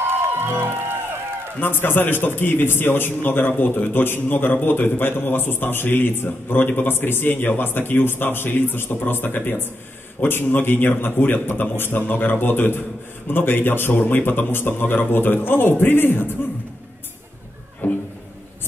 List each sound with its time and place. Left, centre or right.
0.0 s music: right
1.6 s a man's voice: left
4.7 s a man's voice: left
17.8 s music: left